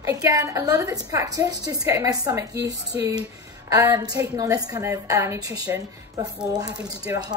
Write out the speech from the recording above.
Again, a lot of it's practice, just getting my stomach used to taking on this kind of nutrition before having to do a hard